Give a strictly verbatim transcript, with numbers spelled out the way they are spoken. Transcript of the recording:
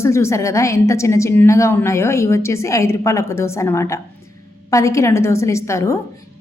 దోశలు చూసారు కదా ఎంత చిన్న చిన్నగా ఉన్నాయో. ఇవి వచ్చేసి ఐదు రూపాయలు ఒక దోశ అనమాట. పదికి రెండు దోశలు ఇస్తారు.